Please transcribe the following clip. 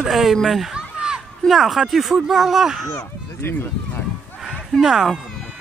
Eamon. Nou, gaat hij voetballen? Ja. Nou.